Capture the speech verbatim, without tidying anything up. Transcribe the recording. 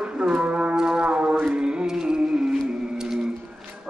شروري.